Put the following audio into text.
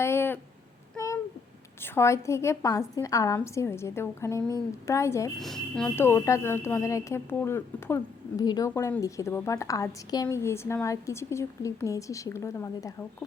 6 থেকে 5 দিন আরামসে হয়ে যায়। তো ওখানে আমি প্রায় যাই, তো ওটা তোমাদেরকে ফুল ফুল ভিডিও করে আমি দেখিয়ে দেবো। বাট আজকে আমি গিয়েছিলাম আর কিছু কিছু ক্লিপ নিয়েছি, সেগুলো তোমাদের দেখাবো। খুব।